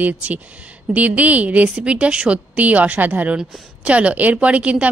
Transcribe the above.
দিচ্ছি। দিদি, রেসিপিটা সত্যিই অসাধারণ। চলো এরপরে কিন্তু।